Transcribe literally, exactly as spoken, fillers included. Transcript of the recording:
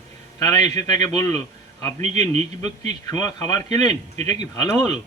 তারা এসে তাকে বলল, আপনি যে নীচ ব্যক্তির ছোঁয়া খাবার খেলেন, এটা কি ভালো হলো?